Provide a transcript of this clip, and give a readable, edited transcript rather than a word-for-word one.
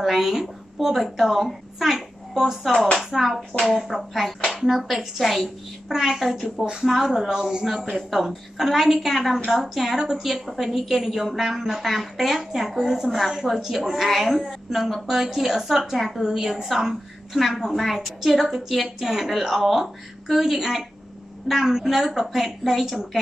លាពណ៌បៃតង សាច់ពណ៌ស ស្រោបពណ៌ប្រផេះនៅពេលខ្ចី ប្រែទៅជាពណ៌ខ្មៅរលោងនៅពេលទុំ។ កន្លែងនៃការដាំដុះចារុក្ខជាតិប្រភេទនេះគេនិយមដាំនៅតាមផ្ទះចា គឺសម្រាប់ធ្វើជាបង្អែម និងមកធ្វើជាឱសថចា គឺយើងសំថ្នាំផងដែរ។ ជារុក្ខជាតិចាដែលល្អ គឺយើងអាចដាំនៅប្រភេទដីចំ